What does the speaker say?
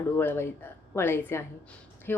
वळायचे आहे. हे.